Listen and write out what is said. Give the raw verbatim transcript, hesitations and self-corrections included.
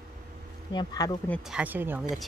그냥 바로 그냥 자식은 여기다.